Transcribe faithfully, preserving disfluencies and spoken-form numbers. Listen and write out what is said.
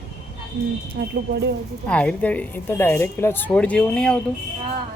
હમ આટલું પડ્યું હજુ તો. આવી રીતે એ તો ડાયરેક્ટ પેલા છોડ જેવું નહીં આવતું. હા.